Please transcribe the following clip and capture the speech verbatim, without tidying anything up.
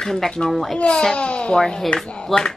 Came back normal except for his blood.